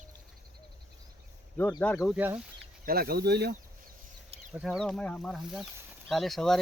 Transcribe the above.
જોરદાર ઘઉં થયા છે. પહેલાં ઘઉં જોઈ લ્યો, પછી હાલો અમે અમારા હંગાત કાલે સવારે.